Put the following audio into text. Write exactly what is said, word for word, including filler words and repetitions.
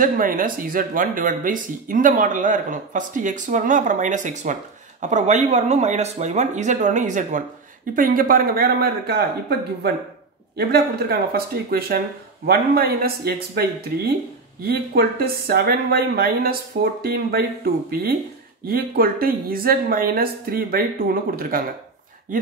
Minus Z one divide by C. இந்த மாடலில் தான் இருக்கணும். ஃபர்ஸ்ட் எக்ஸ் வரணும், அப்புறம் minus X one, அப்புறம் ஒய் வரணும், minus Y one, Z வரணும், இசட் ஒன். இப்போ இங்கே பாருங்க, வேற மாதிரி இருக்கா? இப்போ கிவன் எப்படியா கொடுத்துருக்காங்க? First equation one minus x by three equal to seven y minus fourteen by two p equal to z minus three by டூன்னு கொடுத்துருக்காங்க.